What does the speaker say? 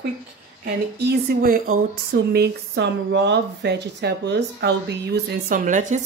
Quick and easy way out to make some raw vegetables. I'll be using some lettuce.